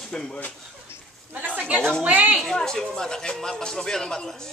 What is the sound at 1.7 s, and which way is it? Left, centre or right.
Speech, centre.